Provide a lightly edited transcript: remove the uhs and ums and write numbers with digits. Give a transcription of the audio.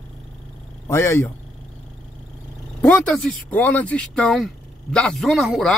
Olha aí, ó. Quantas escolas estão da zona rural?